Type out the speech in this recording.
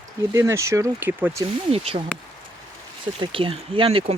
Єдине, що руки потім, ну нічого. Це таке. Я не.